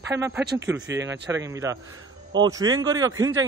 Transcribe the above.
88,000km 주행한 차량입니다. 주행거리가 굉장히